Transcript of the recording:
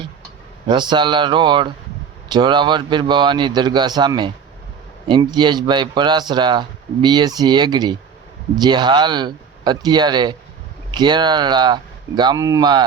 Rasala road, Zorawar પીર બાવાની દરગાહ સામે. ઇમ્તિયાઝભાઈ પરાસરા, BSc agri, જે હાલ અત્યારે કેરાળા ગામમાં.